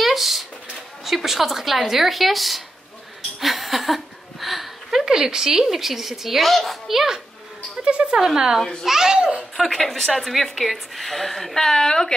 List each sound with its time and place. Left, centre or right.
0.0 s a sound: centre
1.0 s a woman's voice: centre
3.3 s a sound: centre
5.0 s a woman's voice: centre
7.8 s speech: right
8.8 s a woman's voice: centre
9.8 s a woman's voice: centre